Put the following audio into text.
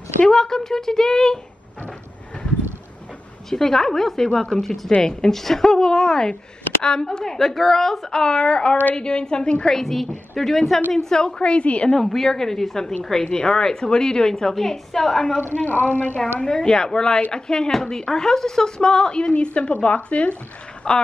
Say welcome to today. She's like, I will say welcome to today, and so will I. Okay. The girls are already doing something crazy. They're doing something so crazy, and then we are going to do something crazy. All right, so what are you doing, Sophie? Okay, so I'm opening all my calendars. Yeah, we're like, I can't handle these. Our house is so small, even these simple boxes are.